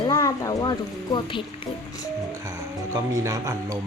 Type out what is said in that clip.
ล่าแต่ว่าหนูกลัวเผ็ดเกิน ค่ะ แล้วก็มีน้ำอัดลม